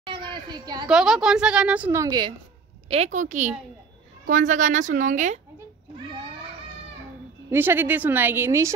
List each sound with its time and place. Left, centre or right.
0.0 s a sound: centre
0.8 s a woman's voice: centre
2.9 s speech: right
7.4 s a woman's voice: centre